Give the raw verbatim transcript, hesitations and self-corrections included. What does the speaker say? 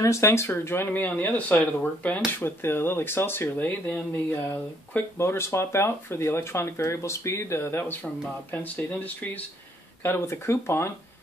Thanks for joining me on the other side of the workbench with the little Excelsior lathe and the uh, quick motor swap out for the electronic variable speed. Uh, that was from uh, Penn State Industries. Got it with a coupon.